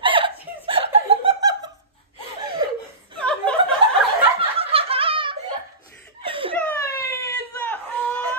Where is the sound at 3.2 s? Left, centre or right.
Centre.